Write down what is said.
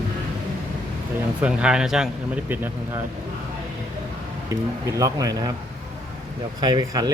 แต่ยังเฟืองท้ายนะช่างยังไม่ได้ปิดนะเฟืองท้าย บิดล็อกหน่อยนะครับ เดี๋ยวใครไปขัน